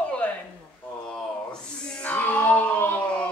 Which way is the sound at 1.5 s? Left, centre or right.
Centre.